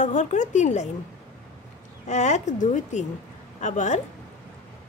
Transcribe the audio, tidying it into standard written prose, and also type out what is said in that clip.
ঘর করে 3 লাইন, 1 2 3। আবার।